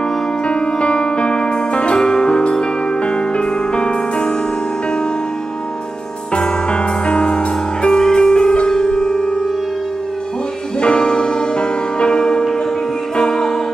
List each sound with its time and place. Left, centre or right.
0.5 s music: left
6.3 s music: left
10.8 s music: left